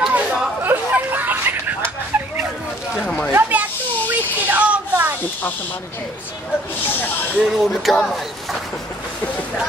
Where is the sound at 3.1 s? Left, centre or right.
Centre.